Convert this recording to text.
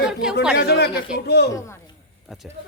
কেউ করেনি ওনাকে। আচ্ছা।